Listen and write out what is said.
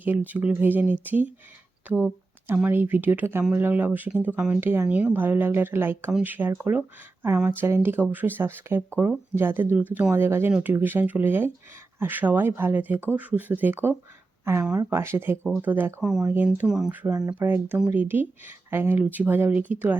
লুচিগুলো ভেজে নিচ্ছি। তো আমার এই ভিডিওটা কেমন লাগলো অবশ্যই কিন্তু কমেন্টে জানিও। ভালো লাগলে একটা like, comment, share করো। আর আমার চ্যানেলটিকে অবশ্যই সাবস্ক্রাইব করো, যাতে দ্রুত তোমাদের কাছে নোটিফিকেশান চলে যায়। আর সবাই ভালো থেকো, সুস্থ থেকো, আর আমার পাশে থেকো। তো দেখো আমার কিন্তু মাংস রান্না প্রায় একদম রেডি। আর এখানে লুচি ভাজা রেখি। তো।